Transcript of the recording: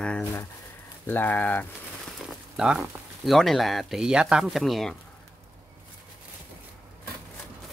Là đó, gói này là trị giá 800.000.